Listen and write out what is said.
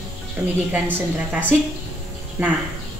Pendidikan Sendratasik. Nah,